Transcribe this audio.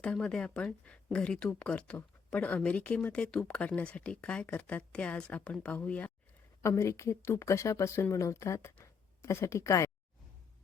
भारतामध्ये आपण घरी तूप करतो, पण अमेरिकेमध्ये तूप काढण्यासाठी काय करतात ते आज आपण पाहूया. अमेरिकेत तूप कशापासून बनवतात, त्यासाठी काय?